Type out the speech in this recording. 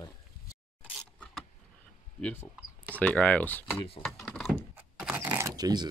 Beautiful. Sweet rails. Beautiful. Jesus.